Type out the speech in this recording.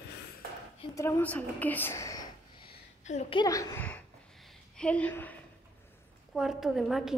Entramos a lo que era el cuarto de máquina.